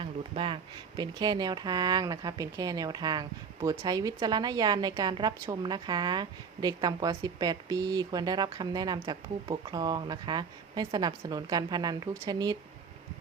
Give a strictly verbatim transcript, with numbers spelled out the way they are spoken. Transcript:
หลุดบ้าง เป็นแค่แนวทางนะคะ เป็นแค่แนวทาง โปรดใช้วิจารณญาณในการรับชมนะคะ เด็กต่ำกว่า สิบแปด ปี ควรได้รับคำแนะนำจากผู้ปกครองนะคะ ไม่สนับสนุนการพนันทุกชนิด